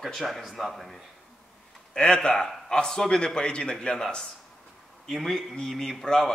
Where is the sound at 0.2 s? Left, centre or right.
Centre.